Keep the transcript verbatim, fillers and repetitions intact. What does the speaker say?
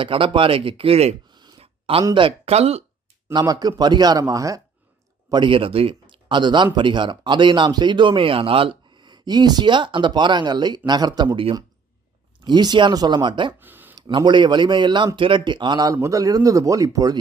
கடப்பாறைக்கு கீழே அந்த கல் நமக்கு பரிகாரமாக படுகிறது. அதுதான் பரிகாரம். அதை நாம் செய்தோமேயானால் ஈஸியாக அந்த பாறாங்கல்லை நகர்த்த முடியும். ஈஸியான்னு சொல்ல மாட்டேன், நம்முடைய வலிமையெல்லாம் திரட்டி, ஆனால் முதல் இருந்தது போல் இப்பொழுது.